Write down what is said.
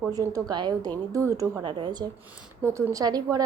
পর্যন্ত গায়েও দিইনি, দুটো ভরা রয়েছে। নতুন শাড়ি পরা।